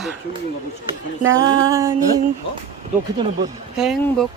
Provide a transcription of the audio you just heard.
나는 너 그전에 뭐 행복.